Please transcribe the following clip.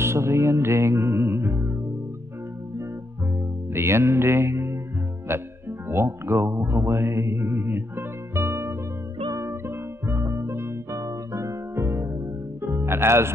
Of the ending that won't go away. And as